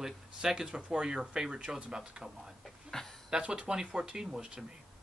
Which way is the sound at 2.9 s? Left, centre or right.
Centre.